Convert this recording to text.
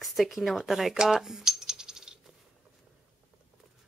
Sticky note that I got.